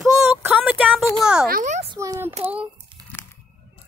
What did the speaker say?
Pool? Comment down below. I want a swimming pool.